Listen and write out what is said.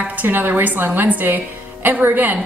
To another Wasteland Wednesday ever again.